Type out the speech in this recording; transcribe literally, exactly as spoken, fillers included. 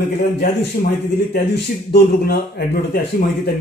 केले. ज्या दिवशी माहिती दिली त्या दिवशी दोन रुग्ण ॲडमिट होते अशी माहिती त्यांनी.